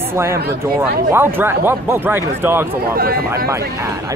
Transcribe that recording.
Slammed the door on me while dragging his dogs along with him, I might add.